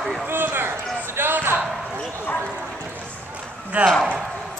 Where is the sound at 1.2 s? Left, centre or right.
Right.